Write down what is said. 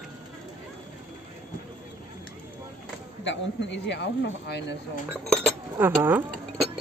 Da unten ist ja auch noch eine so. Aha.